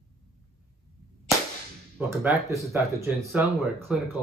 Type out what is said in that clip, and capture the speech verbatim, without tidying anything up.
Welcome back. This is Doctor Jin Sung. We're a clinical